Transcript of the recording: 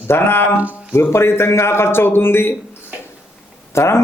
ధనం విపరీతంగా ఖర్చు అవుతుంది. ధనం.